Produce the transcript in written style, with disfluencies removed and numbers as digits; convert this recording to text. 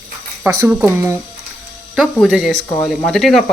పసుపు కొమ్ముతో పూజ చేసుకోవాలి. మొదటిగా.